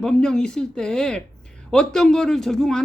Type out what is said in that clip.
법령이 있을 때 어떤 거를 적용하는.